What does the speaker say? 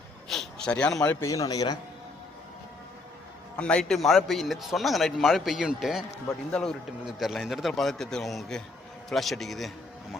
சரியான மழை பெய்யும்னு நினைக்கிறேன். ஆனால் நைட்டு மழை பெய்யும் நேற்று சொன்னாங்க, நைட்டு மழை பெய்யுன்ட்டு. பட் இந்த அளவுக்கு ரிட்டன் இருக்குது தெரில. இந்த இடத்துல பார்த்தா தெரியுது உங்களுக்கு ஃப்ளாஷ் அடிக்குது. ஆமாம்.